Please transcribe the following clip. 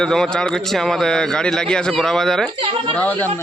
দমে চাড় করছি, আমাদের গাড়ি লাগিয়ে আছে বরাবাজারে।